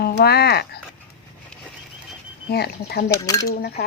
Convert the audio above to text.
ว่า เนี่ยลองทำแบบนี้ดูนะคะ